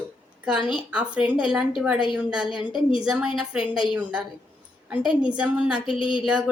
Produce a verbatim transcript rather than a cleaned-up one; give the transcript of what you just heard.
కానీ ఆ ఫ్రెండ్ ఎలాంటి వాడు అయి ఉండాలి అంటే నిజమైన ఫ్రెండ్ అయి ఉండాలి. అంటే నిజము నకిలీ ఇలా.